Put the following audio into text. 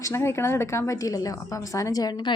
ഭക്ഷണം കഴിക്കണത് എടുക്കാൻ പറ്റിയില്ലല്ലോ. അപ്പോൾ അവസാനം ചേട്ടൻ.